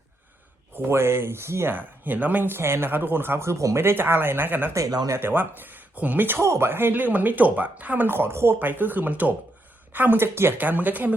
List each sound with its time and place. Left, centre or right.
0.8 s speech: right
1.7 s speech: right
3.8 s speech: right
4.7 s speech: right
5.0 s speech: right
6.4 s speech: right